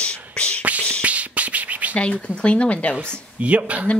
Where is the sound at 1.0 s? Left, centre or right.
Right.